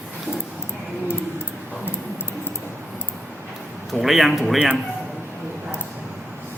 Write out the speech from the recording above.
ถูกหรือยังถูกหรือยัง